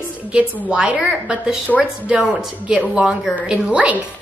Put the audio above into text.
Gets wider, but the shorts don't get longer in length.